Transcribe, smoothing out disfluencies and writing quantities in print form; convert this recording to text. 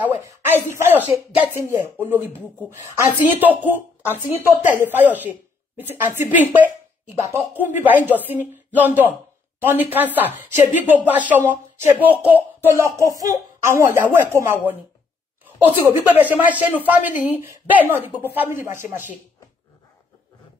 Ìyàwó ẹ̀ Isaac Fayose, get in here, olórí burúkú. Àǹtí yín tó kú, àǹtí yín tó tẹ̀lé Fayose, àǹtí Bímpé, ìgbà tó kú bíbá yín jọ sí ní London, tán ní cancer, ṣe bí gbogbo aṣọ wọn, ṣe bó kó tó lọ kó fún àwọn ìyàwó ẹ̀ kó máa wọ̀ ni. Ó ti rò bí pé bẹ́ẹ̀ ṣe máa ń ṣe nu family yín, bẹ́ẹ̀ náà ni gbogbo family máa ṣe máa ṣe.